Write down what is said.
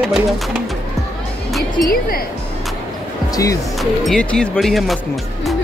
बढ़िया। ये चीज़ है, चीज़, ये चीज़ बड़ी है मस्त मस्त।